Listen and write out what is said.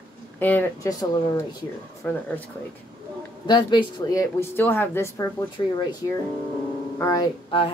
And just a little right here from the earthquake. That's basically it. We still have this purple tree right here. Alright, I